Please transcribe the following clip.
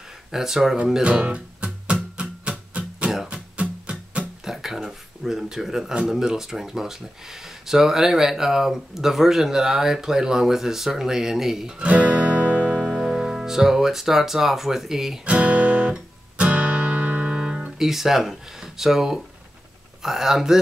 And it's sort of a middle, you know, that kind of rhythm to it, on the middle strings mostly. So at any rate, the version that I played along with is certainly in E. So it starts off with E, E7. So on this